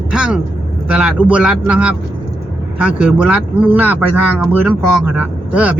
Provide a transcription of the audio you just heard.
ทางตลาดอุบลรัตน์นะครับ ทางเขื่อนอุบลรัตน์มุ่งหน้าไปทางอำเภอน้ำพองครับเด้อ